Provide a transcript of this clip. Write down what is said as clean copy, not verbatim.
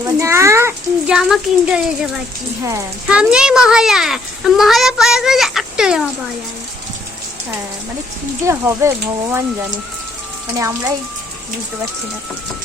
না, জামা কিনতে যেতে পারছি। হ্যাঁ, সামনেই মহালয়া, মহালয়া পাওয়া গেলে একটা জামা পাওয়া যায় না। হ্যাঁ, মানে কি যে হবে ভগবান জানে, মানে আমরাই বুঝতে পারছি না।